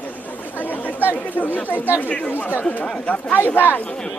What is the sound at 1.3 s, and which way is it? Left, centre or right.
Speech, left.